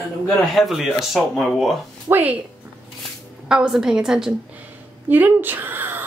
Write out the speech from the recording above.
And I'm going to heavily assault my water. Wait, I wasn't paying attention. You didn't.